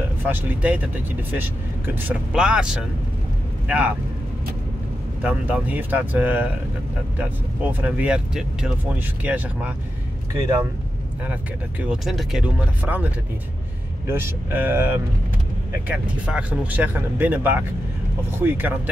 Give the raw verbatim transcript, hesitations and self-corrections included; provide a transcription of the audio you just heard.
Faciliteit hebt dat je de vis kunt verplaatsen, ja, dan, dan heeft dat, uh, dat, dat, dat over en weer te telefonisch verkeer, zeg maar, kun je dan, ja, dat, dat kun je wel twintig keer doen, maar dan verandert het niet. Dus um, ik kan het hier vaak genoeg zeggen, een binnenbak of een goede quarantaine.